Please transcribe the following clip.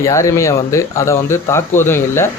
யாருமே வந்து அதை வந்து தாக்குவதும் இல்லை.